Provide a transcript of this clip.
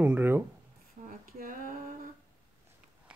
ढूंढ रहे हो? Fuck yeah.